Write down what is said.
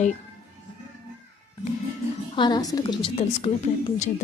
ఆ రాశుల గురించి తెలుసుకునే ప్రయత్నం చేద్దాం.